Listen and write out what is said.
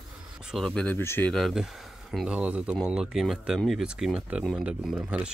Sonra belə bir şeylərdir. İndi hal-hazırda mallar qiymətlənməyib, heç qiymətlərini mən də bilmirəm. Hələ ki.